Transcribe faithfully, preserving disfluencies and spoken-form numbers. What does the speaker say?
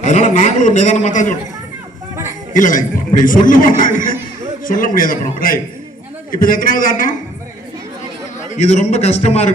அதனால நாங்களும் ஒரு நிதானமா தான் சொல்றோம். இல்ல இல்ல, இப்போ அப்படி சொல்லுவோம், நாங்க சொல்ல முடியாது அப்புறம். ரைட், இப்போ இது எத்தனாவது ஆட்டம்? இது ரொம்ப கஷ்டமா இருக்கு.